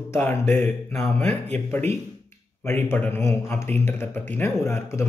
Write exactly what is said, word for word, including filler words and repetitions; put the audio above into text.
புத்தாண்டு நாம் எப்படி வழிபடணும் அப்படின்றத பற்றின ஒரு அற்புதம்.